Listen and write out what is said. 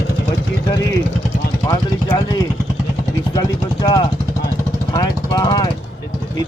25, 30, 35, 40, 45, 50, 60, 65.